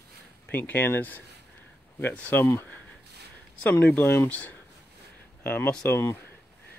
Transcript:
Pink cannas. We got some new blooms. Most of them